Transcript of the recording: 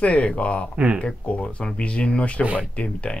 生が結構その美人の人がいてみたい。